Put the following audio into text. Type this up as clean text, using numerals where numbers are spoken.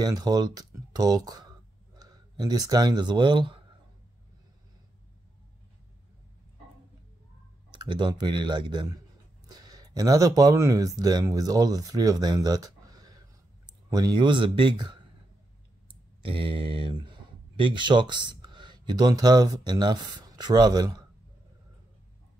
Can't hold torque, and this kind as well. I don't really like them. Another problem with them, with all the three of them, that when you use a big shocks, you don't have enough travel.